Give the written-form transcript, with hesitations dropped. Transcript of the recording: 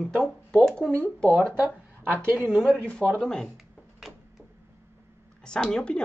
Então, pouco me importa aquele número de fora do menu. Essa é a minha opinião.